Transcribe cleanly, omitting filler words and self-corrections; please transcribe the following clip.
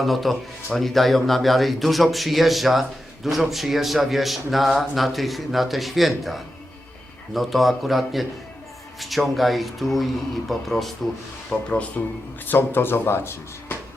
No to oni dają namiary i dużo przyjeżdża, wiesz, na te święta. No to akuratnie wciąga ich tu i po prostu chcą to zobaczyć.